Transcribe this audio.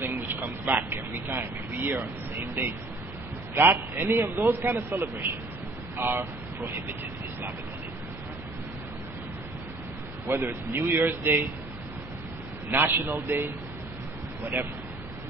Thing which comes back every time, every year on the same date. That, any of those kind of celebrations are prohibited Islamically. Whether it's New Year's Day, National Day, whatever.